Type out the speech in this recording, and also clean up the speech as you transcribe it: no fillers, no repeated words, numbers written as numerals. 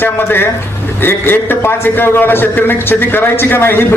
त्यामध्ये 1 ते 5 एकरवाला शेतकऱ्यांनी शेती करायची का नाही ही.